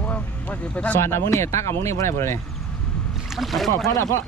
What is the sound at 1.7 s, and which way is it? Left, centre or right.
Speech, left.